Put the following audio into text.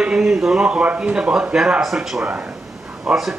इन दोनों ख़वातीन ने बहुत गहरा असर छोड़ा है और सिर्फ।